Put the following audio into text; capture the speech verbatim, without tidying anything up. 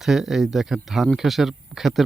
এই দেখেন ধান খেসের ক্ষেতের।